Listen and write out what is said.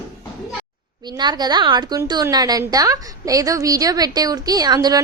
విన్నారు కదా, ఆడుకుంటూ ఉన్నాడంట. ఏదో వీడియో పెట్టే ఊరికి అందులో.